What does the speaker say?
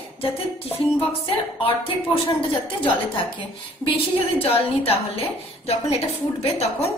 যাতে টিফিন বক্সের অর্ধেক পোর্শনটা যাতে জলে থাকে। বেশি যদি জল নিই তাহলে যখন এটা ফুটবে তখন।